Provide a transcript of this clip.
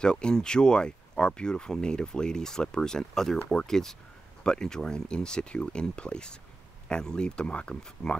So enjoy our beautiful native lady slippers and other orchids, but enjoy them in situ, in place, and leave the